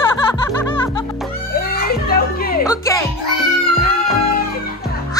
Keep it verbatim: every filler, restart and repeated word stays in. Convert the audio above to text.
Eita, o quê? O quê?